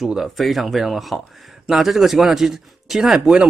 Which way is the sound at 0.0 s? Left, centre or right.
Centre.